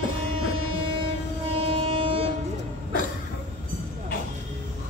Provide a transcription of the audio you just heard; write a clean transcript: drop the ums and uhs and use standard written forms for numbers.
(no speech)